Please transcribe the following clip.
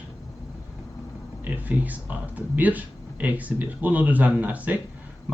Fx artı 1 eksi 1. Bunu düzenlersek.